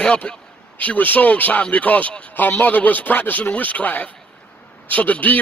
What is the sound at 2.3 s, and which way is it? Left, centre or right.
A man's voice, left.